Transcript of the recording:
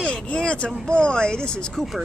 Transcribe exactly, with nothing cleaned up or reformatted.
Big handsome boy. This is Cooper.